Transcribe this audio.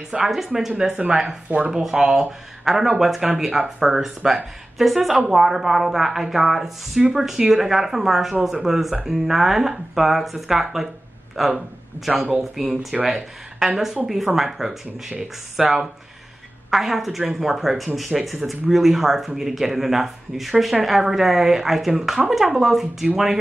So I just mentioned this in my affordable haul. I don't know what's gonna be up first, but this is a water bottle that I got. It's super cute. I got it from Marshall's. It was $9. It's got like a jungle theme to it. And this will be for my protein shakes. So I have to drink more protein shakes because it's really hard for me to get in enough nutrition every day. I can comment down below if you do want to hear